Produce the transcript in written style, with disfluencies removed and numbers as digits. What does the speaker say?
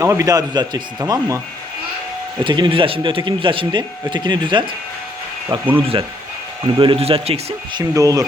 Ama bir daha düzelteceksin, tamam mı? Ötekini düzelt şimdi, ötekini düzelt şimdi. Ötekini düzelt. Bak bunu düzelt. Bunu böyle düzelteceksin. Şimdi olur.